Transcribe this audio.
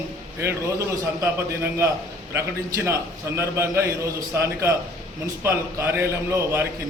7 రోజులు సంతాప దినంగా ప్రకటించిన సందర్భంగా ఈరోజు స్థానిక మున్సిపల్ కార్యాలయంలో వారికి.